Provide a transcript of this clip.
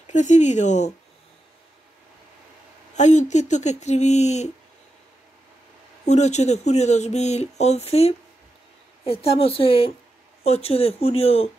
Recibido. Hay un texto que escribí un 8 de junio de 2011. Estamos en 8 de junio.